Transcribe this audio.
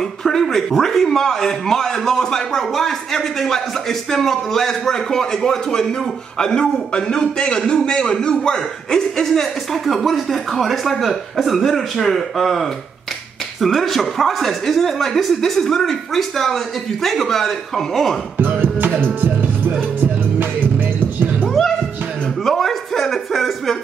Pretty Ricky, Ricky Martin, Martin Lawrence. Like, bro, why is everything like it's stemming off the last word and going to a new thing, a new name, a new word? Isn't that? It's like a, what is that called? That's like a, that's a literature. It's a literature process, isn't it? Like this is literally freestyling if you think about it. Come on. Lawrence Taylor, Taylor Swift, Taylor made, made in China. What? Lawrence Taylor, Taylor Swift.